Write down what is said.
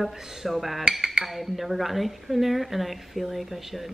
Up so bad. I've never gotten anything from there and I feel like I should.